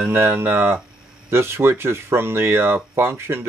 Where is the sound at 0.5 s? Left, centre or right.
Right.